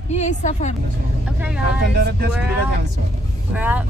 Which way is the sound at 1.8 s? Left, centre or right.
Right.